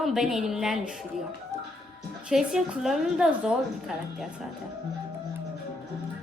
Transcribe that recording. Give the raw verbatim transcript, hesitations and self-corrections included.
Ben elimden düşürüyorum. Chase'in kullanımı da zor bir karakter zaten.